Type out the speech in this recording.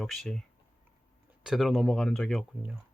역시 제대로 넘어가는 적이 없군요.